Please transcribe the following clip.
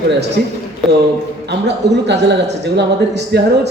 করে আসছি। তো আমরা ওগুলো কাজে লাগাচ্ছি, যেগুলো আমাদের ইশতেহারেও।